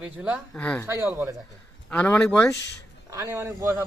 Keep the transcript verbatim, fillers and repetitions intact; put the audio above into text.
ঝুলা। হ্যাঁ। সাইওয়াল বলে যাকে। আনুমানিক বয়স? আনুমানিক বয়স।